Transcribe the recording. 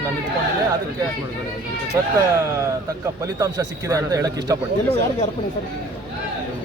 ನಾನು ನಿಂತ್ಕೊಂಡಿದ್ದೆ. ಅದಕ್ಕೆ ತಕ್ಕ ತಕ್ಕ ಫಲಿತಾಂಶ ಸಿಕ್ಕಿದೆ ಅಂತ ಹೇಳಕ್ಕೆ ಇಷ್ಟಪಡ್ತೀನಿ. ಗೆಲುವು ಯಾರಿಗೆ ಅರ್ಪಣೆ ಸರ್?